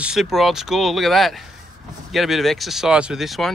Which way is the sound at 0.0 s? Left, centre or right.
Centre.